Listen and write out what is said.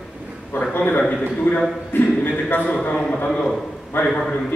Corresponde a la arquitectura. En este caso estamos matando varios pájaros de un